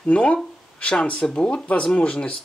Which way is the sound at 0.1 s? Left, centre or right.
Left.